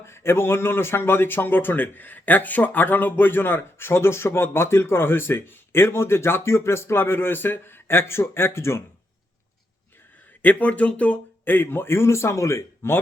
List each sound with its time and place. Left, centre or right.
0.0 s speech: left
10.4 s speech: left